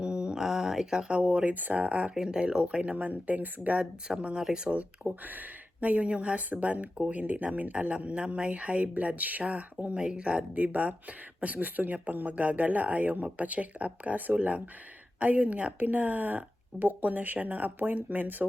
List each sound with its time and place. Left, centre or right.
0.0 s a sound: centre
1.2 s speech: right
2.1 s speech: centre
4.8 s speech: right
9.9 s speech: right